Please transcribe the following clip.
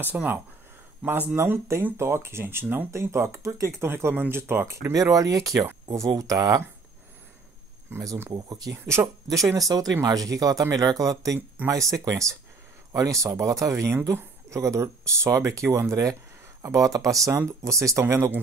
Internacional. Mas não tem toque, gente, não tem toque. Por que que estão reclamando de toque? Primeiro, olhem aqui, ó. Vou voltar mais um pouco aqui. Deixa eu ir nessa outra imagem aqui, que ela tá melhor, que ela tem mais sequência. Olhem só, a bola tá vindo, o jogador sobe aqui, o André, a bola tá passando. Vocês estão vendo algum